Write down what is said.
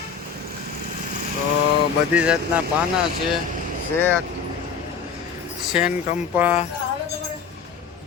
તો બધી જાતના પાના છે, શેક, સેન કંપા.